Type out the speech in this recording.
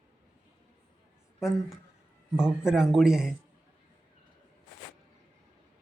पण भव्य रांगोळी आहे.